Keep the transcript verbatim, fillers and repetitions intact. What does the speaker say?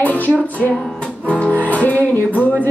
Черте и не будет.